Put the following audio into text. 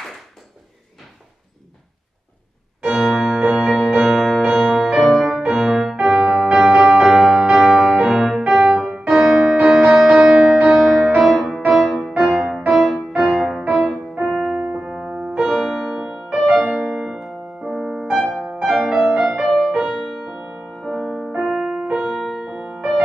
(no speech)